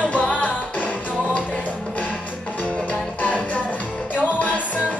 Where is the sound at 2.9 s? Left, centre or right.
Left.